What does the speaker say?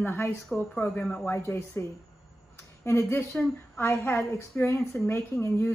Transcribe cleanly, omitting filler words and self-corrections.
The high school program at YJC. In addition, I had experience in making and